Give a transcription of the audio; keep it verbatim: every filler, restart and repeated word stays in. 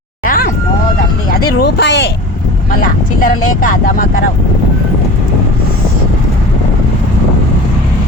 అమ్మో తల్లి, అది రూపాయే మళ్ళా చిల్లర లేక దమాకరావు.